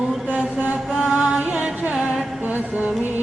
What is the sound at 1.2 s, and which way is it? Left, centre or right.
Music, right.